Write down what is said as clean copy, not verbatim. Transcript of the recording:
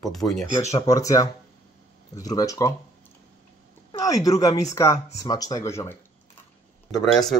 Podwójnie. Pierwsza porcja, zdróweczko. No i druga miska, smacznego ziomek. Dobra, ja sobie